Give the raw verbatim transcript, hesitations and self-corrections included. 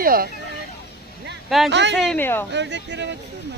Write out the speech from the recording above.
Bence Ay. sevmiyor. Ördeklere baksana.